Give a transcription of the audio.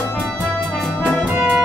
(no speech)